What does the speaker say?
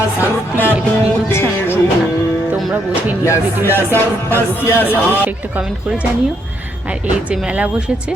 সত্যি এটা কী হচ্ছে আমি বলবো না, তোমরা বুঝে নিও ভিডিওটা দেখে। বুঝতে পারলে অবশ্যই একটা কমেন্ট করে জানিও। আর এই যে মেলা বসেছে।